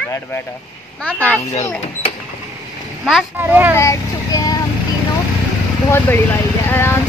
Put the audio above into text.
बैठ बैठ। बैठ चुके हैं हम तीनों। बहुत बड़ी बाइक है, आराम।